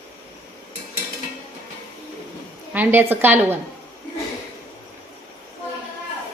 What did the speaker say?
अंड्याचं कालवण.